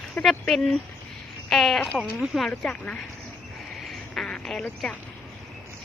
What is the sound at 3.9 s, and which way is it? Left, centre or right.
Duck, centre.